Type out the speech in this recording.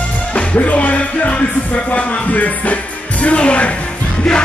You know why you can't disrespect bad man play stick? You know why? You can't.